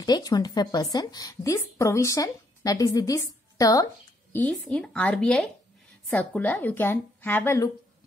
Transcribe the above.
Take 25%. This provision, that is this term is in RBI circular. You can have a look.